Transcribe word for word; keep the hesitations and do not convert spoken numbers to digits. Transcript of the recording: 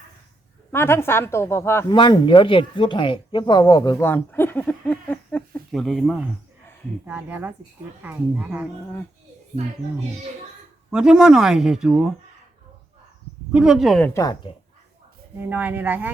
มาทั้งสามตัวบ่พ่อ มันเดี๋ยวจะจุดให้เดี๋ยวพ่อบอกไปก่อนจุดได้มา จ้าเดี๋ยวเราจะจุดให้นะคะ หนึ่งเก้าหกมันจะมาหน่อยสิสูคือรถจะจัด น้อยๆนี่ละแห้ง.